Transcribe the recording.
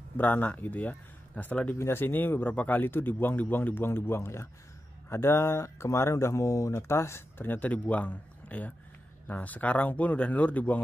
beranak gitu ya. Nah, setelah dipindah sini beberapa kali itu dibuang, dibuang, dibuang, dibuang ya. Ada kemarin udah mau netas ternyata dibuang ya. Nah, sekarang pun udah nelur dibuang.